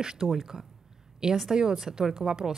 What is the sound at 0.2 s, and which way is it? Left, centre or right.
A woman's voice, centre.